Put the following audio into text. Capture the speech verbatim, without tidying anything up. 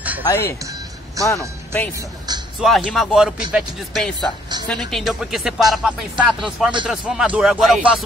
Aí, mano, pensa. Sua rima agora o pivete dispensa. Cê não entendeu porque cê para pra pensar. Transforma e transformador. Agora eu faço.